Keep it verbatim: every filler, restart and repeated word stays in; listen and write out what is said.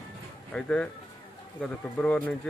అయితే గత ఫిబ్రవరి నుంచి.